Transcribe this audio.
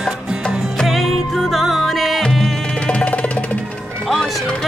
کی تو دانه عاشق.